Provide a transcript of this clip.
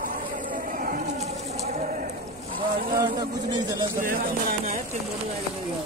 आटा कुछ नहीं चला। अंदर आना है, फिर।